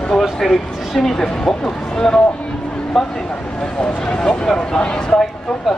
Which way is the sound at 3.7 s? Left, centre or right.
Left.